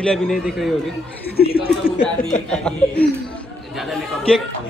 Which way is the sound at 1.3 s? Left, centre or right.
Left.